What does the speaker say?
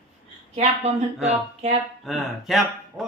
แคปบ่มันกอบแคป แคป โอ้